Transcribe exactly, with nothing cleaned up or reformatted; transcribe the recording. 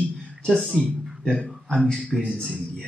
Just see that I'm experiencing.